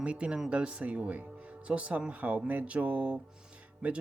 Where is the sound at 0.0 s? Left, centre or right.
Centre.